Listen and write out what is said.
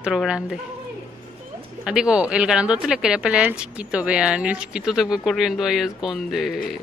Otro grande. Ah, digo, el grandote le quería pelear al chiquito, vean. El chiquito se fue corriendo ahí a esconder.